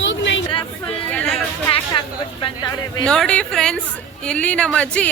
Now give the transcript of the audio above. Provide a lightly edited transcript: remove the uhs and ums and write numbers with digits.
Full pack ಹಾಕ್ಬಿಟ್ಟು ಬಂದವ್ರೆ. ನೋಡಿ ಫ್ರೆಂಡ್ಸ್, ಇಲ್ಲಿ ನಮ್ಮ ಅಜ್ಜಿ.